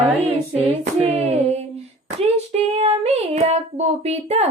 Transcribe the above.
এসেছে। দৃষ্টি আমি রাখবো পিতা।